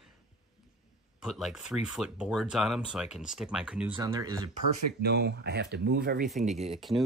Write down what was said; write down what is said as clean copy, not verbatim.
Put like 3-foot boards on them so I can stick my canoes on there. Is it perfect? No, I have to move everything to get a canoe.